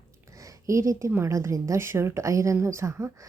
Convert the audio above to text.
ಈ ರೀತಿ ಮಾಡೋದ್ರಿಂದ ಶರ್ಟ್ ಐರನ್ನು ಸಹ.